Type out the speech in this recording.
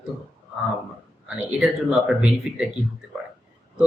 তো মানে এটার জন্য আপনার বেনিফিটটা কি হতে পারে? তো।